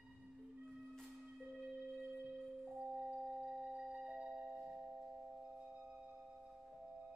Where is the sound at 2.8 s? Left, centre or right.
Centre.